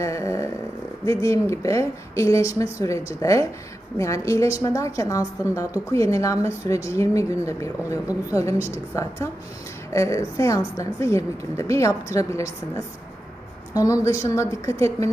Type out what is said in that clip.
Dediğim gibi iyileşme süreci de, yani iyileşme derken aslında doku yenilenme süreci 20 günde bir oluyor. Bunu söylemiştik zaten. Seanslarınızı 20 günde bir yaptırabilirsiniz. Onun dışında dikkat etmeniz